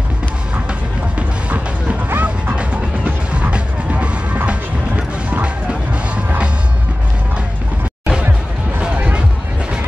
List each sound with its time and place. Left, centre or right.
2.1 s music: right
3.3 s music: right
5.4 s music: right
8.9 s music: right